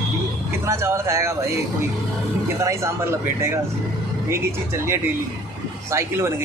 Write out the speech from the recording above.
कितना चावल खाएगा भाई कोई, कितना ही सांभर लपेटेगा, एक ही चीज़ चल रही है डेली, साइकिल बन गई।